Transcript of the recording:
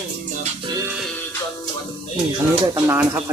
นี่คันนี้ด้วยตำนานนะครับ